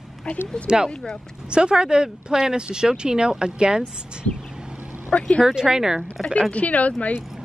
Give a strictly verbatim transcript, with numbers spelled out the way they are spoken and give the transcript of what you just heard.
I think that's my No. lead rope. So far the plan is to show Chino against her trainer. I think Chino's my...